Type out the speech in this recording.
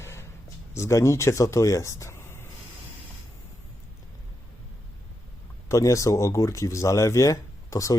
Zgadnijcie, co to jest. To nie są ogórki w zalewie, to są